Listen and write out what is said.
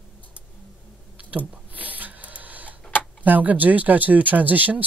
Dump. Now I'm going to do is go to transitions.